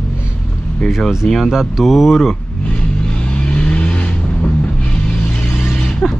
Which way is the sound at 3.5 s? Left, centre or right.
Left.